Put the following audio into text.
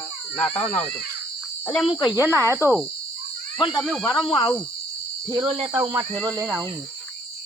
નાતા ના હોય તો. એટલે હું કહીએ ના આવ્યો તો, પણ તમે ઉભા રહો, હું આવું, ઠેલો લેતા આવું, માં ઠેલો લઈને આવું હું.